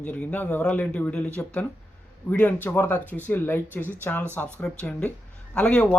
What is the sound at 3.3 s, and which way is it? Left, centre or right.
Speech, left.